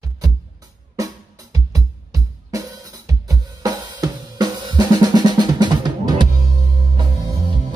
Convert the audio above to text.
(no speech)